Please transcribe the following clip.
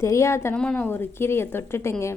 தெரியாதனமாக நான் ஒரு கீரையை தொட்டுட்டேங்க.